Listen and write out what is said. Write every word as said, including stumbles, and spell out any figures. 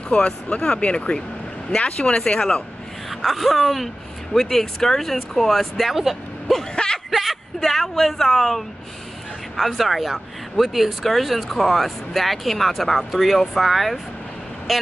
Cost, look at her being a creep. Now she wanna say hello. Um, with the excursions cost, that was a, that was um I'm sorry y'all. With the excursions cost, that came out to about three oh five. And